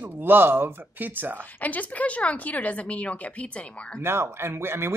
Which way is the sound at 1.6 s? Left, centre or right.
Left.